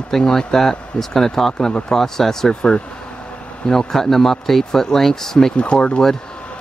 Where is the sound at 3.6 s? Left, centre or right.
Centre.